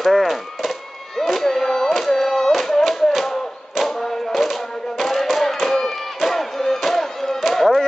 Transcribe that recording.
せん。はい。